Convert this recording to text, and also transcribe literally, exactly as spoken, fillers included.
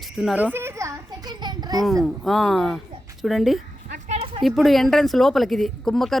చూస్తున్నారు. Second entrance. ఉమ్, ఆ, చూడండి. ఇప్పుడు ఎంట్రన్స్ లోపలికి ఇది కుంభకర్ణ.